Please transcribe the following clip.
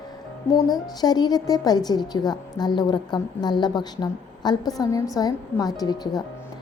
3. ശരീരത്തെ പരിചരിക്കുക. നല്ല ഉറക്കം, നല്ല ഭക്ഷണം, അല്പസമയം സ്വയം മാറ്റിവെക്കുക.